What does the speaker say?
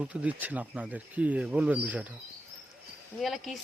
ঢুকতে দিচ্ছেন আপনাদের, কি বলবেন বিষয়টা? কি।